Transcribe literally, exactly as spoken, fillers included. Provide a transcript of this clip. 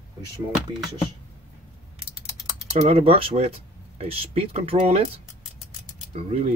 These small pieces. So another box with a speed control on it. Really.